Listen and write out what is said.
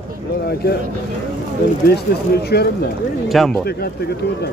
Ular aka, 5 tasini 3,5dan. Kam bor. Bitta kattaga 4dan.